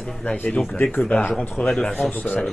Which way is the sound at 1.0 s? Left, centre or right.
Left.